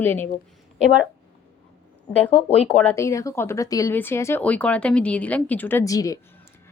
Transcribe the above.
তুলে নেব। এবার দেখো ওই কড়াতেই দেখো কতটা তেল বেঁচে আছে, ওই কড়াতে আমি দিয়ে দিলাম কিছুটা জিরে।